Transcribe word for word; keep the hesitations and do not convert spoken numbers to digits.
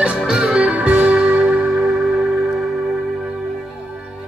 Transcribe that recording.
(no speech)